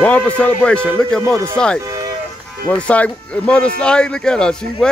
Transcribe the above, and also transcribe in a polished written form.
Wonderful celebration. Look at Mother Sight. Mother Sight, look at her. She